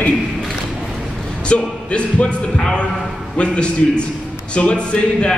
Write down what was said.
So this puts the power with the students. So let's say that